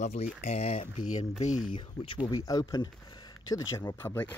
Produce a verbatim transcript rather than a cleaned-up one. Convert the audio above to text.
Lovely Airbnb, which will be open to the general public.